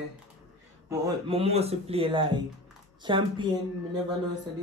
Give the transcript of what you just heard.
I mostly play like campaign. I never know so.